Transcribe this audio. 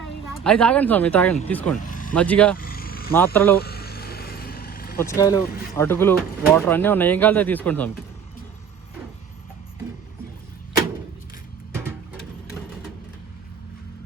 అవి తాగండి స్వామి, తాగండి, తీసుకోండి. మజ్జిగ, మాత్రలు, పుచ్చకాయలు, అటుకులు, వాటర్ అన్నీ ఉన్నాయి. ఏం కావాలో తీసుకోండి స్వామి.